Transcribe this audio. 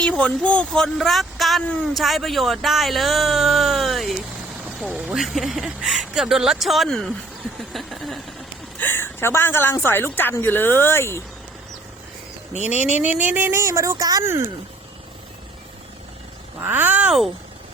มีผลผู้คนรักกันใช้ประโยชน์ได้เลย โอ้โห เกือบโดนรถชน ชาวบ้านกำลังสอยลูกจันทร์อยู่เลย นี่นี่นี่นี่นี่นี่นี่มาดูกัน ว้าว